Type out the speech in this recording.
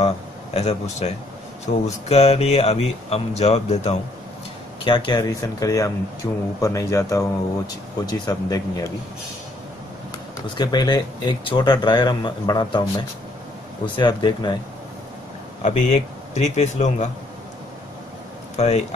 ऐसा पूछता है। सो उसका लिए अभी हम जवाब देता हूँ, क्या क्या रीज़न के लिए हम क्यों ऊपर नहीं जाता हूँ, वो चीज़ हम देखेंगे अभी। उसके पहले एक छोटा ड्रायर बनाता हूँ मैं, उसे आप देखना है। अभी एक 3 फेस लूँगा।